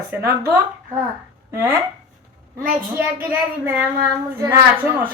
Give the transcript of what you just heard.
আছে না আব্বু? হ্যাঁ। হ্যাঁ। না, শিয়া করে দিবেন আমার আম্মু। না, শোনো।